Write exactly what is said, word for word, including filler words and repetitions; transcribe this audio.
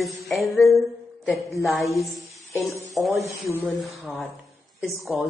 This evil that lies in all human heart is called.